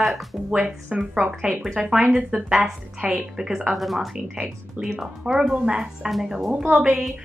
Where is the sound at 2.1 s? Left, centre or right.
Centre.